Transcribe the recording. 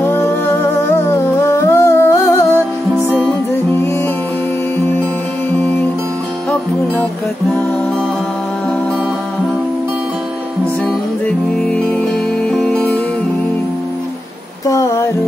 जिंदगी अपना पता, जिंदगी तारों।